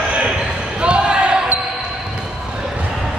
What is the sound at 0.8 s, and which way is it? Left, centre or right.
Basketball bounce, centre.